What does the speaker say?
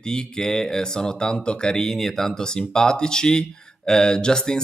Che sono tanto carini e tanto simpatici. Justin.